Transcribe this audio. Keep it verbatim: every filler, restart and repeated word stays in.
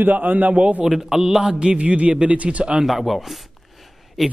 That earn that wealth, or did Allah give you the ability to earn that wealth? If